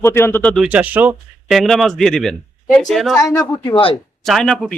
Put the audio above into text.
প্রতি অন্তত 200-400 ট্যাংরা মাছ দিয়ে দিবেন। এই চায়না পুঁটি ভাই। চায়না পুঁটি।